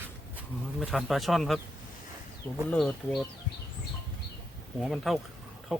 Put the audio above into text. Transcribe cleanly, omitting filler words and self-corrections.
ไม่ทันปลาช่อนครับ ตัวเบลเลอร์ตัว หัวมันเท่า